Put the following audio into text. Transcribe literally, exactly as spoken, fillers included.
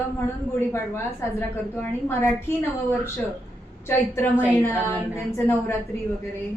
म्हणून गुढीपाडवा साजरा करतो आणि मराठी नववर्ष चैत्र महिना, महिना. त्यांचं नवरात्री वगैरे.